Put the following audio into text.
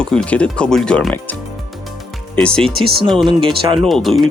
Ülkede kabul görmekte. SAT sınavının geçerli olduğu.